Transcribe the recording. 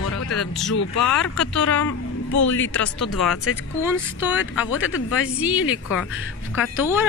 Вот этот джубар, в котором пол-литра 120 кун стоит. А вот этот базилико, в котором